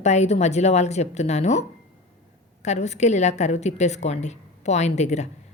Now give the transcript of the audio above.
35 మధ్యలో వాళ్ళకి చెప్తున్నాను. కర్వ్ స్కేల్ ఇలా కర్వ్ తిప్పేసుకోండి పాయింట్ దగ్గర.